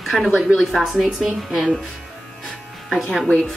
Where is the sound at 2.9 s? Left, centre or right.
Centre.